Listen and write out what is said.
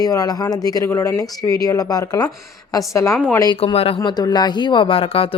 ஒரு அழகான திக்ருகளோட நெக்ஸ்ட் வீடியோவில் பார்க்கலாம். அஸ்ஸலாமு அலைக்கும் வரஹ்மத்துல்லாஹி வபரகாத்து.